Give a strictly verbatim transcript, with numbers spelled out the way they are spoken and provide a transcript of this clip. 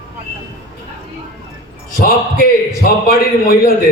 সবকে, সব বাড়ির মহিলাদের।